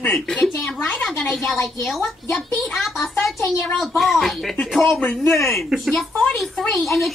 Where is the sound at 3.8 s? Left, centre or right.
Centre.